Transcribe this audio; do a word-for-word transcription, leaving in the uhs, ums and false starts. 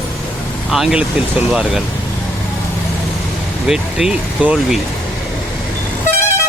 ஆங்கிலத்தில் சொல்வார்கள், வெற்றி தோல்வி.